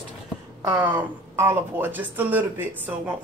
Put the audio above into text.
Olive oil, just a little bit so it won't